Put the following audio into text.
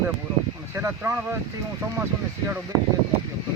પૂરેપૂરો. અને છેલ્લા 3 વર્ષથી હું ચોમાસું અને શિયાળો બે પિયતમાં ઉપયોગ કરું.